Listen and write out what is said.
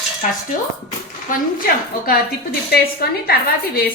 First కొంచెం ఒక తిప్పు తిప్పేసుకొని తర్వాత.